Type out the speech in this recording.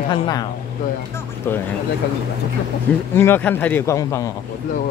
汉娜哦。对啊。对。我在跟你了。你没有看台铁官方哦？我知道。